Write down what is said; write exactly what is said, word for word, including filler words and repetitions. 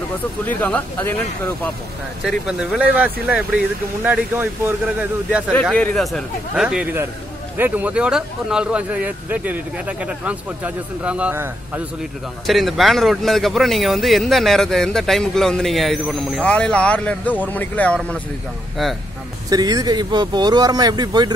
சொல்லியிருக்காங்க. அது என்னன்னு பிறகு பார்ப்போம். சரி, இப்ப இந்த விலைவாசில எப்படி இதுக்கு முன்னாடிக்கும் இப்போ இருக்கிறதுக்கும் எதுவும் வித்தியாசம் இருக்கா? ரேட் ஏறி தான் சார் இருக்கு. ரேட் ஏறி தான் இருக்கு. ரேட்டு மொத்தையோட ஒரு நாலு ரூபா அஞ்சு ரூபா ரேட் ஏறிட்டு இருக்கு. கேட்டா கேட்டா டிரான்ஸ்போர்ட் சார்ஜஸ்ன்றாங்க, அது சொல்லிட்டு இருக்காங்க. சரி, இந்த பேனர் ஒட்டினதுக்கு அப்புறம் நீங்க வந்து எந்த நேரத்தை எந்த டைமுக்குள்ள வந்து நீங்க இது பண்ண முடியும்? காலையில ஆறுல இருந்து ஒரு மணிக்குள்ள வியாபாரம் பண்ண சொல்லியிருக்காங்க. சரி, இதுக்கு இப்போ இப்போ ஒரு வாரமா எப்படி போயிட்டு?